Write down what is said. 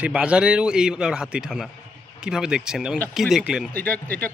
সেই বাজারেরও এইবার হাতি টানা কিভাবে দেখছেন এবং কি দেখলেন? এটা।